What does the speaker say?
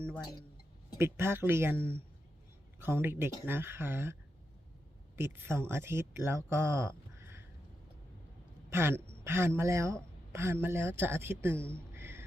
วันปิดภาคเรียน ของเด็กๆนะคะ ปิด2 อาทิตย์แล้วก็ ผ่านมาแล้วจะอาทิตย์หนึ่ง